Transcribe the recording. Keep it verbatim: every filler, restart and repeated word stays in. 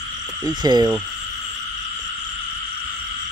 Tí xèo.